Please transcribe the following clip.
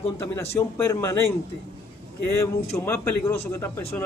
Contaminación permanente, que es mucho más peligroso que esta persona.